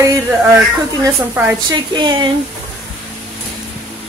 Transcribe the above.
Cooking us some fried chicken.